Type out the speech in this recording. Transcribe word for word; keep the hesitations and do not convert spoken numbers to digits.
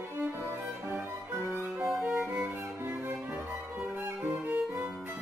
(no speech)